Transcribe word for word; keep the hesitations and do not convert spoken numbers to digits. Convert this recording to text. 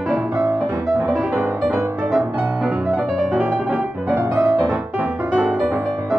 (no speech)